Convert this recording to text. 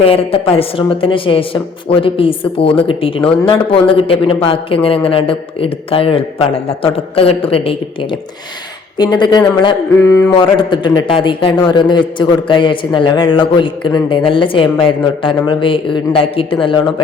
നേരത്തെ പരിശ്രമത്തിന് ശേഷം ഒരു പീസ് പോന്ന് കിട്ടിയിട്ടുണ്ട്. ഒന്നാണ് പോന്ന് കിട്ടിയാൽ പിന്നെ ബാക്കി അങ്ങനെ അങ്ങനാണ്ട് എടുക്കാൻ എളുപ്പമാണല്ലോ, തുടക്കം കെട്ട് റെഡി കിട്ടിയാൽ. പിന്നെ ഇതൊക്കെ നമ്മളെ മുറ എടുത്തിട്ടുണ്ട് കേട്ടോ. അതിൽ കണ്ട് ഓരോന്ന് വെച്ച് കൊടുക്കാൻ വിചാരിച്ച് നല്ല വെള്ളമൊക്കെ ഒലിക്കുന്നുണ്ട്. നല്ല ചേമ്പായിരുന്നു കേട്ടോ. നമ്മൾ ഉണ്ടാക്കിയിട്ട് നല്ലോണം.